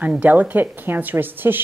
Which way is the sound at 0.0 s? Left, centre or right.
Centre.